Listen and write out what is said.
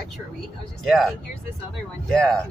Archery. I was just thinking, here's this other one. Yeah.